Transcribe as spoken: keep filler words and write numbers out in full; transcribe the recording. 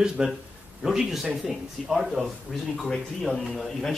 But logic is the same thing. It's the art of reasoning correctly on uh, eventually.